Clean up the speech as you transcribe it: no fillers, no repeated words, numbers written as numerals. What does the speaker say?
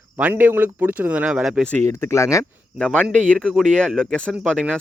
வண்டி உங்களுக்கு பிடிச்சிருந்ததுன்னா விலை பேசி எடுத்துக்கலாங்க. இந்த வண்டி இருக்கக்கூடிய லொக்கேஷன் பார்த்தீங்கன்னா